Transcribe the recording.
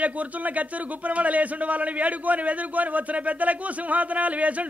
కూర్చున్న కచ్చరు గుప్పన వడలేసుండు. వాళ్ళని వేడుకొని వెదురుకొని వచ్చిన పెద్దలకు సింహాసనాలు వేసుండు.